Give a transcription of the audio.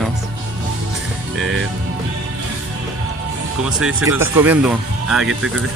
¿Cómo se dice? ¿Qué estás comiendo? Ah, que estoy comiendo.